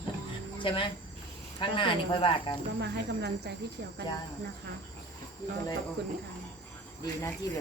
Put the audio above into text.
ใช่ไหม ข้างหน้านี่ค่อยว่ากัน ก็มาให้กำลังใจพี่เขียวกัน จ้า นะคะ พี่ก็เลย ขอบคุณค่ะ ดีนะที่แบบ